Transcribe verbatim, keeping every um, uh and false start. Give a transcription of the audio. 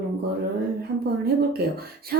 거를 한번 해볼게요.